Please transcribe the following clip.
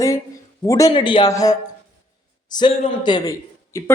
உடனடியாக செல்வம் தேவை. இப்படி.